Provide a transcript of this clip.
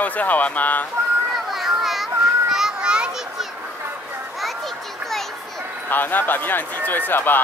火车好玩吗？我要自己坐一次。好，那爸比让你自己坐一次好不好？